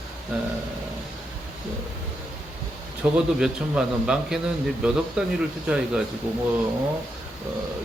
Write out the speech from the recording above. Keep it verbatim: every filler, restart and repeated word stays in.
어, 적어도 몇 천만 원, 많게는 이제 몇 억 단위를 투자해가지고 뭐 어, 어,